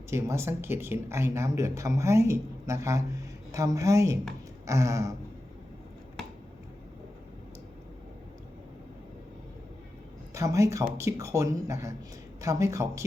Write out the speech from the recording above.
เจมส์วัตต์สังเกตเห็นไอน้ำเดือดทำให้นะคะทำให้เขาคิดค้นนะคะทำให้เขาคิด